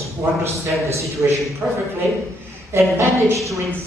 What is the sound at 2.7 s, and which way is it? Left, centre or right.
Speech, right.